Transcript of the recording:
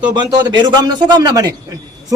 તો બનતો હોય તો બેરુ ગામનો શું કામ ના બને?